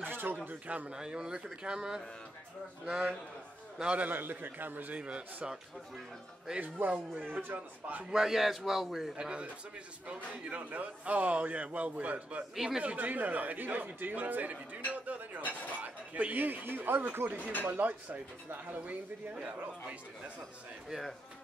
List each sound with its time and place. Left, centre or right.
0.0 s a sound: right
0.5 s a man's voice: right
0.9 s speech: centre
3.9 s a man's voice: right
6.6 s a man's voice: right
8.0 s speech: centre
9.1 s a man's voice: right
12.5 s speech: centre
12.8 s a man's voice: right